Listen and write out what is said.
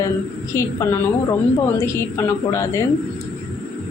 Heat பண்ணணும். ரொம்ப வந்து ஹீட் பண்ணக்கூடாது.